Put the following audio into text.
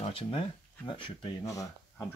Item there, and that should be another 100.